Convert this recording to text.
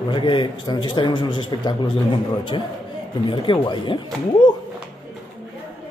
Lo que pasa es que esta noche estaremos en los espectáculos del Mont-roig, ¿eh? Pero mirad qué guay, ¿eh? ¡Uh!